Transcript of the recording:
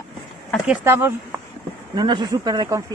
Aquí estamos no noso súper de confianza.